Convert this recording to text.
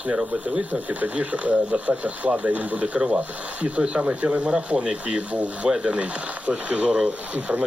Не робити висновки, тоді ж достатньо складно їм буде керувати. І той самий телемарафон, який був введений з точки зору інформаційної.